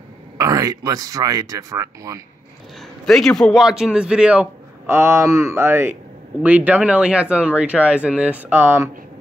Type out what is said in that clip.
Alright, let's try a different one. Thank you for watching this video. We definitely had some retries in this.